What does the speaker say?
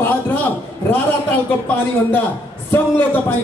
र रारातालको पानीभन्दा सङ्लो तपाईँ।